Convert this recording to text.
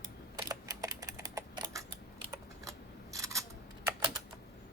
(no speech)